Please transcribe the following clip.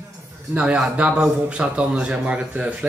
Nou ja, daarbovenop staat dan zeg maar het